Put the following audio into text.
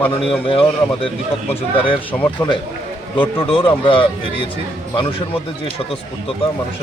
মাননীয় মেয়র আমাদের দীপক মজুমদারের সমর্থনে ডোর টু ডোর আমরা বেরিয়েছি। মানুষের মধ্যে যে স্বতঃস্ফূর্ততা, মানুষের